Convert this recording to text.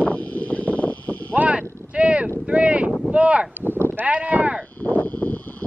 1, 2, 3, 4. Better.